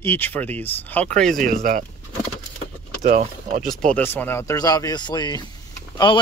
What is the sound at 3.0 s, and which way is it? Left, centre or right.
Speech, right.